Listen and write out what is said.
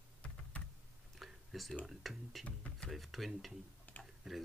Let's say 120, 520. That is.